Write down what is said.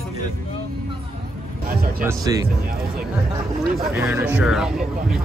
Let's see. Aaron or Shura.